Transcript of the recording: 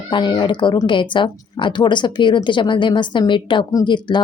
पाणी ॲड करून घ्यायचं. थोडंसं फिरून त्याच्यामध्ये मस्त मीठ टाकून घेतलं.